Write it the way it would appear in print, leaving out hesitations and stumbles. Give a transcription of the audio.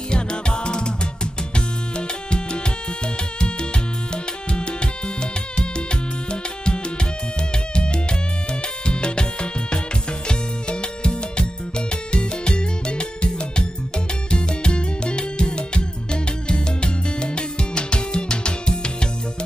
යනවා.